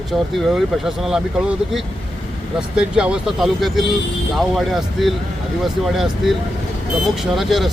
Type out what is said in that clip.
त्याच्यावरती वेळोवेळी प्रशासनाला आम्ही कळवत होतो की रस्त्यांची अवस्था तालुक्यातील गाववाड्या असतील, आदिवासी वाड्या असतील, प्रमुख शहराचे.